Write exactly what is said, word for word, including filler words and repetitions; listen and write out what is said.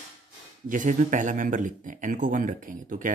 जैसे इसमें पहला मेंबर लिखते हैं, एन को वन रखेंगे तो क्या।